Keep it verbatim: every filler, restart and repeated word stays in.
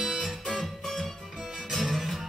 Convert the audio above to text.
(no speech)